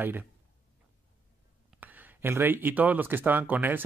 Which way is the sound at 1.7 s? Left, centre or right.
Right.